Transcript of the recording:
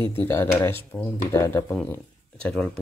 Tidak ada respon, tidak ada jadwal.